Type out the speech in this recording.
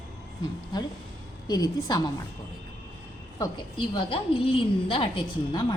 ನೋಡಿ, ಈ ರೀತಿ ಸಮ ಮಾಡ್ಕೋಬೇಕು. ಓಕೆ, ಇವಾಗ ಇಲ್ಲಿಂದ ಅಟ್ಯಾಚಿಂಗ್ನ.